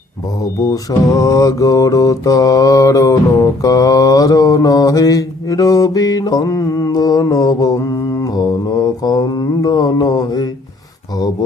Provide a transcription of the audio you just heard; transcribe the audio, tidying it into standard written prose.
ভবসাগর তারণ কারণ হে, রবি নন্দন বন্ধন খণ্ডন হে। ভব।